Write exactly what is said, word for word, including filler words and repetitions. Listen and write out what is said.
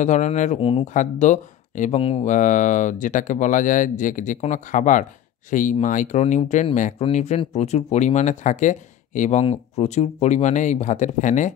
ধরনের অনুখাদ্য এবং যেটাকে বলা যায় যে যে কোনো খাবার, সেই মাইক্রোনিউট্রিয়েন্ট, ম্যাক্রোনিউট্রিয়েন্ট প্রচুর পরিমাণে থাকে এবং প্রচুর পরিমাণে এই ভাতের ফ্যানে।